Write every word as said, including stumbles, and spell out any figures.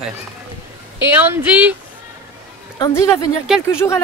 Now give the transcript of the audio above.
Et Andy? Andy va venir quelques jours à la